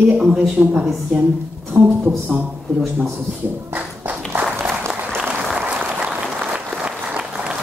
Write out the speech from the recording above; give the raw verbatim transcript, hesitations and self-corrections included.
Et en région parisienne, trente pour cent de logements sociaux.